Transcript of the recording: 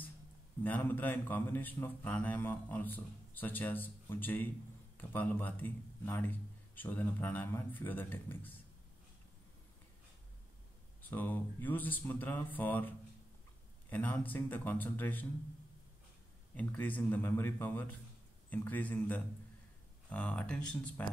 Jnana Mudra in combination of pranayama also, such as Ujjayi, Kapalabhati, Nadi Shodhana Pranayama and few other techniques. So use this mudra for enhancing the concentration, increasing the memory power, increasing the attention span.